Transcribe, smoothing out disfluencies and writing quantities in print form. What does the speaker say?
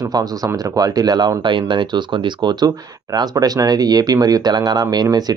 ఫార్మ్స్కి సంబంధించిన క్వాలిటీలు ఎలా ఉంటాయి అనేది చూసుకొని తీసుకోవచ్చు. ట్రాన్స్పోర్టేషన్ అనేది ఏపీ మరియు తెలంగాణ మెయిన్ మెయిన్.